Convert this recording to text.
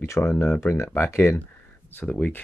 Try and bring that back in so that we